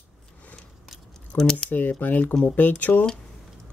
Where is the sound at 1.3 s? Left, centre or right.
Left.